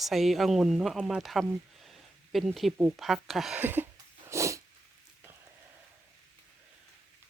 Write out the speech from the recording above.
ใส่องุ่นเนาะเอามาทำ เป็นที่ปลูกผักค่ะ